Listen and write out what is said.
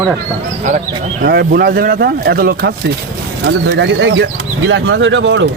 হ্যাঁ, বোনাস দেবে না তো, এত লোক খাচ্ছি। আমাদের দইটা এই গিলাস মাছ ওইটা বড়।